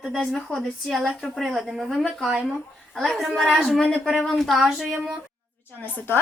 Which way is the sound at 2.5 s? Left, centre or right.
Centre.